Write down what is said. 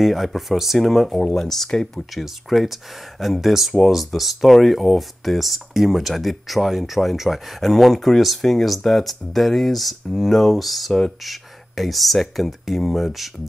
I prefer cinema or landscape, which is great. And this was the story of this image. I did try and try and try. And one curious thing is that there is no such a second image.